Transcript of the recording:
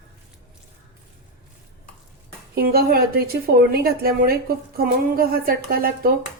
हिंग हळदीची फोडणी घातल्यामुळे खूप खमंग हा चटका लागतो.